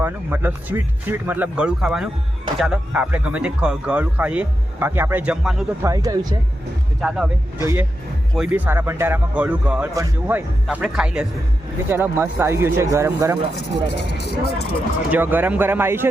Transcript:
ખાવાનું મતલબ sweet, sweet મતલબ ગળું ખાવાનું. તો ચાલો, આપણે ગમે તે ગળું ખાઈએ. બાકી આપણે જમવાનું તો થઈ ગયું છે. તો ચાલો, હવે જોઈએ કોઈ બી સારા ભંડારામાં ગળું ગળ પણ જેવું હોય તો આપણે ખાઈ લેશું. કે ચાલો, મસ્ત આવી ગયું છે ગરમ ગરમ. જો ગરમ ગરમ આવી છે.